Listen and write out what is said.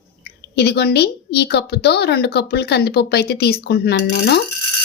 ఇదిగోండి, ఈ కప్పుతో 2 కప్పులు కందిపప్పు అయితే తీసుకుంటున్నాను నేను.